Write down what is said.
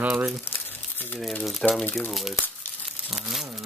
Huh, Reed? You get any of those diamond giveaways? I don't know.